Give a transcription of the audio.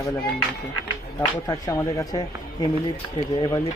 Available রয়েছে। তারপর থাকছে আমাদের কাছে এমিলি, এই যে এভারলি।